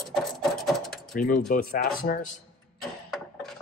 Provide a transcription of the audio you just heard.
Remove both fasteners.